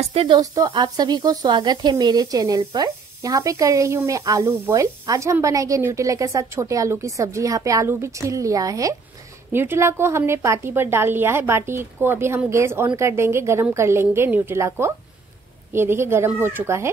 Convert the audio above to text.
नमस्ते दोस्तों, आप सभी को स्वागत है मेरे चैनल पर। यहाँ पे कर रही हूँ मैं आलू बॉईल। आज हम बनाएंगे न्यूटेला के साथ छोटे आलू की सब्जी। यहाँ पे आलू भी छील लिया है। न्यूटेला को हमने बाटी पर डाल लिया है। बाटी को अभी हम गैस ऑन कर देंगे, गरम कर लेंगे न्यूटेला को। ये देखिए गरम हो चुका है।